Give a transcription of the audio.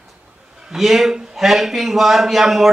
ये helping verb या।